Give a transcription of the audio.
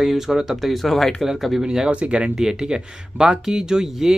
Use करो तब तक यूज़ करो, वाइट कलर कभी भी नहीं जाएगा, उसकी गारंटी है, ठीक है। बाकी जो ये